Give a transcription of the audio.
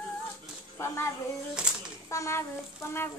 For my roof, for my roof, for my roof.